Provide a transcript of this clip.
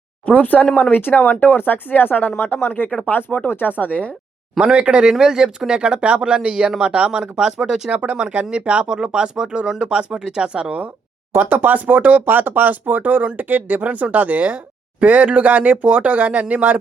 Proofs అన్ని మనం ఇచ్చినామంటే వాడు సక్సెస్ చేస్తాడనమాట. మనకి ఇక్కడ పాస్పోర్ట్ వచ్చేస్తుంది. మనం ఇక్కడ రెన్యువల్ చేయించుకునే కాడ పేపర్లు అన్ని ఇవి అనమాట. మనకు పాస్పోర్ట్ వచ్చినప్పుడు మనకి అన్ని పేపర్లు, పాస్పోర్ట్లు, రెండు పాస్పోర్ట్లు ఇచ్చేస్తారు. కొత్త పాస్పోర్టు, పాత పాస్పోర్టు రెండుకి డిఫరెన్స్ ఉంటుంది. పేర్లు కానీ ఫోటో కానీ అన్ని మారి.